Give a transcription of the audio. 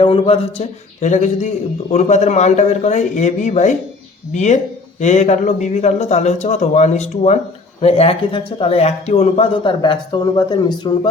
অনুপাত হচ্ছে। তো এটাকে যদি অনুপাতের মানটা বের করা হয়, AB by BA, A কাটলো, বিবি কাটলো, তাহলে হচ্ছে কত? 1:1, মানে একই থাকছে। তাহলে একটি অনুপাত ও তার ব্যস্ত অনুপাতের মিশ্র অনুপাত।